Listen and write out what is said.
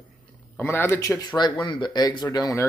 I'm gonna add the chips right when the eggs are done, when